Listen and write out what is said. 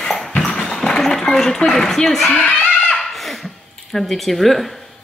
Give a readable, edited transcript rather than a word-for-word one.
J'ai trouvé des pieds aussi. Hop, des pieds bleus.